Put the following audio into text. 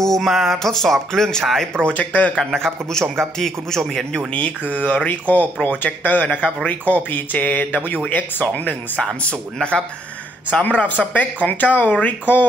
มาทดสอบเครื่องฉายโปรเจคเตอร์กันนะครับคุณผู้ชมครับที่คุณผู้ชมเห็นอยู่นี้คือ Ricoh Projector นะครับ Ricoh PJ WX 2130นะครับ สำหรับสเปคของเจ้า Ricoh